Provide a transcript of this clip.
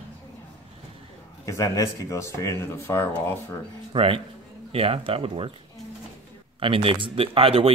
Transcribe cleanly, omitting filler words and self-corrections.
Because then this could go straight into the firewall for... Right. Yeah, that would work. I mean, either way.